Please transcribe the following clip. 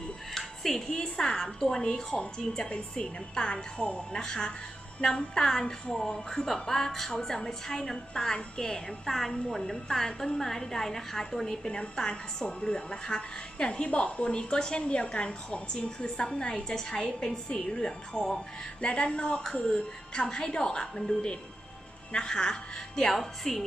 สีที่ 3 ตัวนี้ของจริงจะเป็นสีน้ำตาลทองนะคะ น้ำตาลทองคือแบบว่าเขาจะไม่ใช่น้ำตาลแก่น้ำตาลหม่นน้ำตาลต้นไม้ใดๆนะคะ ตัวนี้เป็นน้ำตาลผสมเหลืองนะคะ อย่างที่บอกตัวนี้ก็เช่นเดียวกันของจริงคือซับในจะใช้เป็นสีเหลืองทอง และด้านนอกคือทำให้ดอกอ่ะมันดูเด่น นะคะ เดี๋ยวสี